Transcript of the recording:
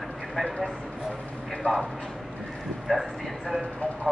Gefängnis umgebaut. Das ist die Insel.